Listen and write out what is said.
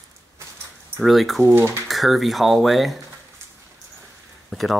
Really cool curvy hallway. Look at all